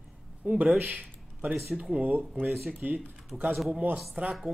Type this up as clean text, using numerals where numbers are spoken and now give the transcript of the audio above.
Um brush parecido com esse aqui. No caso eu vou mostrar como